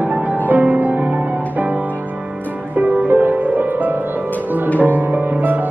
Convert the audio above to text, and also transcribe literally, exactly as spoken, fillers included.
(no speech)